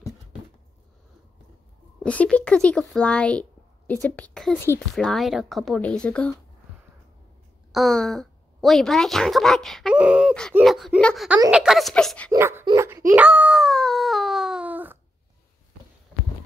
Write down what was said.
Is it because he could fly? Is it because he'd fly a couple days ago? Wait, but I can't go back. No, no, I'm gonna go to space. No, no, no.